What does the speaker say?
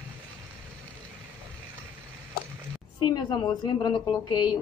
Sim, meus amores, lembrando, eu coloquei